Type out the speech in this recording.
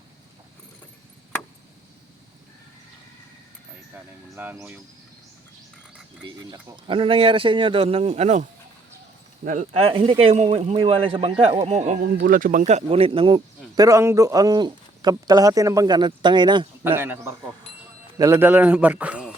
Paita na yung langoy yung ibiin dako. Ano nangyari sa inyo doon ng ano? Hindi kayo humiwalay sa bangka, wa mo bulag sa bangka, gunit nangu. Pero ang kalahati ng bangka natangay na. Tangay na sa barko. Dala-dala ng barko. Oo.